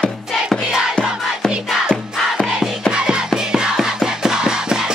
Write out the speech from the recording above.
Se cuidan los machistas, América Latina va a ser toda.